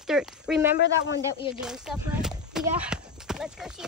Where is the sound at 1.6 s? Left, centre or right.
Centre.